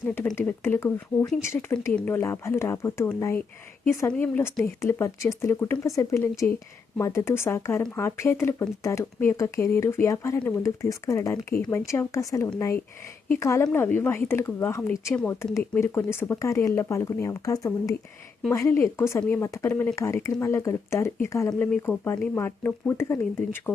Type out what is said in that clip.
వ్యక్తులకు ఊహించినటువంటి ఎన్నో లాభాలు రాబోతూ ఉన్నాయి. ఈ సమయంలో స్నేహితులు, పరిచయస్తులు, కుటుంబ సభ్యుల నుంచి మద్దతు, సహకారం, ఆప్యాయతలు పొందుతారు. మీ యొక్క కెరీరు, వ్యాపారాన్ని ముందుకు తీసుకువెళ్ళడానికి మంచి అవకాశాలు ఉన్నాయి. ఈ కాలంలో అవివాహితులకు వివాహం నిశ్చయం అవుతుంది. మీరు కొన్ని శుభకార్యాల్లో పాల్గొనే అవకాశం ఉంది. మహిళలు ఎక్కువ సమయం మతపరమైన కార్యక్రమాల్లో గడుపుతారు. ఈ కాలంలో మీ కోపాన్ని, మాటను పూర్తిగా నియంత్రించుకోవాలి.